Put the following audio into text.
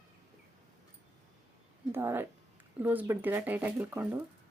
ದಾರ ಲೂಸ್ ಬಿಡ್ದಿರ ಟೈಟಾಗಿ ಎಳ್ಕೊಂಡು.